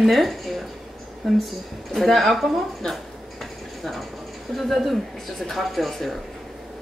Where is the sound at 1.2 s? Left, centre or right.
Centre.